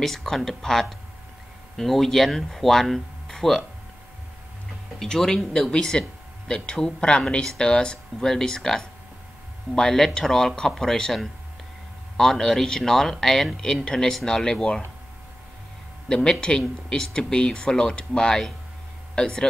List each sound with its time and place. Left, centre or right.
0.0 s speech: centre
4.9 s speech: centre
16.1 s speech: centre